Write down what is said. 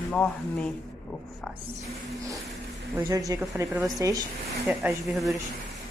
Enorme alface. Hoje é o dia que eu falei pra vocês que as verduras.